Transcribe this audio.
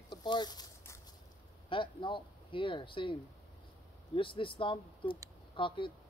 The pork. No, here, same. Use this thumb to cock it.